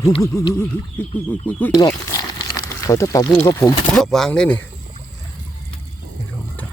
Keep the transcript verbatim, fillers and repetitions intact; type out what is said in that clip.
พี่น้อง เขาจะปลาบูครับผมวางได้นี่